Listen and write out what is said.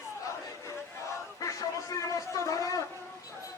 বিশ্ব মুসলিম অস্ত্র ধরা।